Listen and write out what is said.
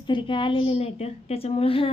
तरी काय आलेले नाही तर त्याच्यामुळं.